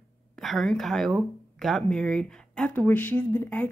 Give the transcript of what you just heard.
Her and Kyle got married. Afterwards, she's been acting.